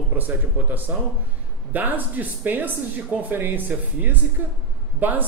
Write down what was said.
Processo de importação das dispensas de conferência física.